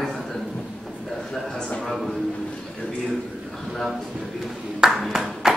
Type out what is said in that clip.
معرفة بأخلاق هذا الرجل الكبير الأخلاق والكبير في إمكانياته.